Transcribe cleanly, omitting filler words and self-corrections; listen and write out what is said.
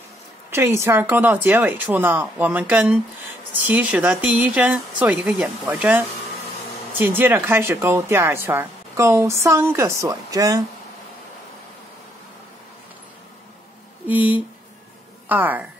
这一圈钩到结尾处呢，我们跟起始的第一针做一个引脖针，紧接着开始钩第二圈，钩3个锁针，1、2。